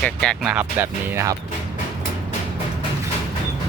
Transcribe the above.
แก๊กๆนะครับ แบบนี้นะครับ